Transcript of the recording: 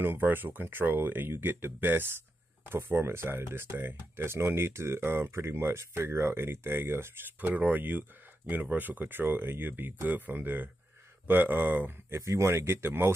Universal control and you get the best performance out of this thing. There's no need to pretty much figure out anything else. Just put it on universal control and you'll be good from there. But if you want to get the most